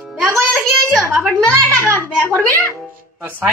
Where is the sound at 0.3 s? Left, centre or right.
Right.